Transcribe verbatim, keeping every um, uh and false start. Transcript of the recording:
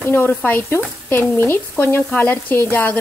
இன்னும் ஒரு five to ten minutes கொஞ்சம் கலர் சேஞ்ச் ஆகுற.